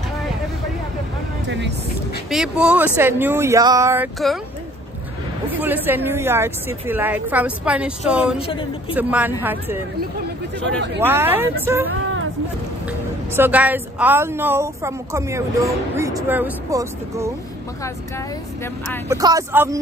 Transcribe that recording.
Alright, everybody have their online tennis. People who said New York. We fully said New York City, like from Spanish Town to Manhattan. What? So guys, all know from come here we don't reach where we're supposed to go. Because guys, them I because of